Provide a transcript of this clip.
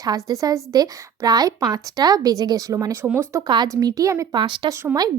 সাজতে সাজতে প্রায় 5টা বেজে গেছিলো, মানে সমস্ত কাজ মিটিয়ে আমি 5টার সময়।